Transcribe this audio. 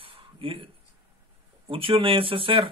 Ученые СССР.